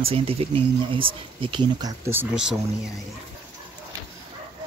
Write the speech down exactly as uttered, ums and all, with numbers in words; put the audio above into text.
Ang scientific name niya is Echinocactus grusonii.